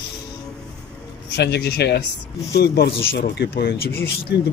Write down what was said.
Wszędzie, gdzie się jest. To jest bardzo szerokie pojęcie. Przede wszystkim.